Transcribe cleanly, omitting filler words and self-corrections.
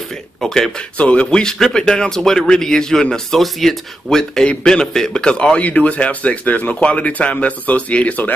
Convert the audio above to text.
Okay, so if we strip it down to what it really is, you're an associate with a benefit because all you do is have sex. There's no quality time that's associated, so